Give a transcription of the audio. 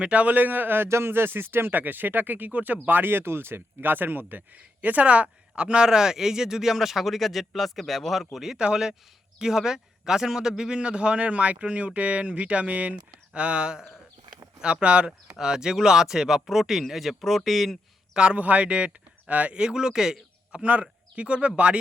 Metabolism যে সিস্টেমটাকে সেটাকে কি করছে, বাড়িয়ে তুলছে গাছের মধ্যে। এছাড়া আপনার এই যে যদি আমরা সাগরিকা জেড প্লাসকে ব্যবহার করি তাহলে কি হবে, গাছের মধ্যে বিভিন্ন ধরনের মাইক্রোনিউট্রিয়েন্ট, ভিটামিন আপনার যেগুলো আছে বা প্রোটিন, এই যে প্রোটিন, কার্বোহাইড্রেট, এগুলোকে আপনার কি করবে, বাড়িয়ে।